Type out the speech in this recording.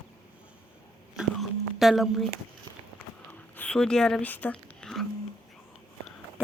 Gel lan buraya. Suudi Arabistan.